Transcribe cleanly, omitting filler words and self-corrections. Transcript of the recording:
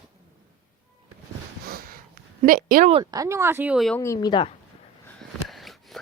네, 여러분 안녕하세요. 영희입니다.